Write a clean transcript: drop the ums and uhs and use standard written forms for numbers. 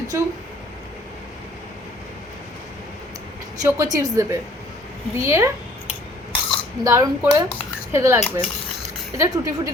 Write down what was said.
কিছু choco chips দেবে, দিয়ে দারুণ করে খেতে লাগবে। এটা টুটি ফুটি।